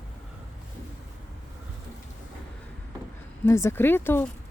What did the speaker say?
Не закрито.